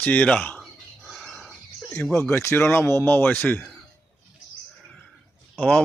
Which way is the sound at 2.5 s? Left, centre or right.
Left.